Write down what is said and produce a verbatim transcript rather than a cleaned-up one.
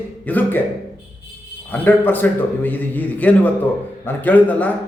ಇದಕ್ಕೆ hundred percent ಇವು ಇದು ಇದಕ್ಕೇನು ಇವತ್ತು ನಾನು ಕೇಳಿದ್ನಲ್ಲ.